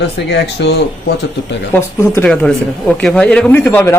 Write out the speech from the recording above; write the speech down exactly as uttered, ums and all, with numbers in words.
থেকে একশো পঁচাত্তর টাকা। পঁচাত্তর টাকা ধরেছেন। ওকে ভাই, এরকম নিতে পারবেন।